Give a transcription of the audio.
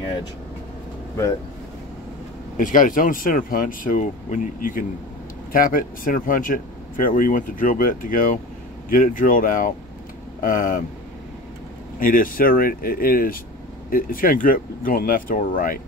Edge. But it's got its own center punch, so when you can tap it, center punch it, figure out where you want the drill bit to go, get it drilled out. It is serrated. It's going to grip going left or right.